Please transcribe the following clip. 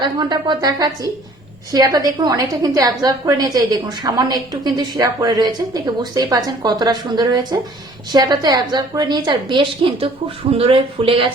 আধা ঘন্টা পর দেখাচ্ছি, শিরাটা দেখুন অনেকটা কিন্তু অ্যাবজর্ব করে নিয়েছে। এই দেখুন সামান্য একটু কিন্তু শিরা পড়ে রয়েছে, দেখে বুঝতেই পারছেন কতটা সুন্দর হয়েছে। শিরাটা তো অ্যাবজর্ব করে নিয়েছে আর বেশ কিন্তু খুব সুন্দর হয়ে ফুলে গেছে।